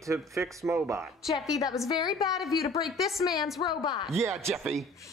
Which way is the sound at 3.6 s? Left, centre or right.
Left.